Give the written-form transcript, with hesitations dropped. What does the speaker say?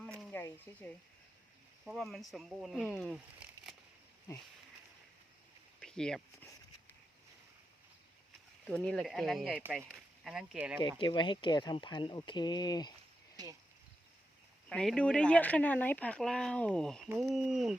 มันใหญ่เฉยๆ เพราะว่ามันสมบูรณ์ไง นี่เพียบ ตัวนี้ละ แต่อันนั้นใหญ่ไป อันนั้นแก่แล้วค่ะ แก่เก็บไว้ให้แก่ทำพันธุ์โอเค นี่ ไหนดูได้เยอะขนาดไหนผักเรานู่น